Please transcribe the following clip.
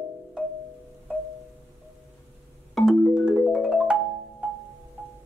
(no speech)